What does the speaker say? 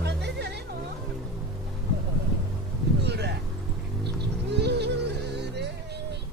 なんじゃねえの？うら。